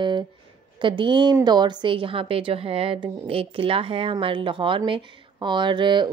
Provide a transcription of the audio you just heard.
कदीम दौर से यहाँ पे जो है एक किला है हमारे लाहौर में। और।